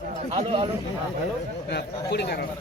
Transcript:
Hello, hello.